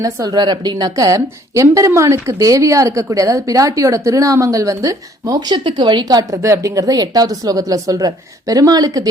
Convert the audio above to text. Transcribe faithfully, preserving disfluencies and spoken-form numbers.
என்ன சொல்றாரு அப்படின்னாக்க, எம்பெருமானுக்கு தேவியா இருக்கக்கூடிய, அதாவது பிராட்டியோட திருநாமங்கள் வந்து மோட்சத்துக்கு வழிகாட்டுறது அப்படிங்கறத எட்டாவது ஸ்லோகத்துல சொல்றார். பெருமாளுக்கு.